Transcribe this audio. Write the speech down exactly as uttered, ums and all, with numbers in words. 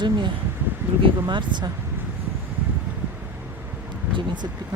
Rzymie drugiego marca dziewięćset piętnastego.